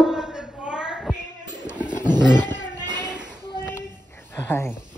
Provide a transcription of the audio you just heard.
Hi.